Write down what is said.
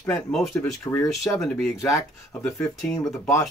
Spent most of his career, 7 to be exact, of the 15 with the Boston.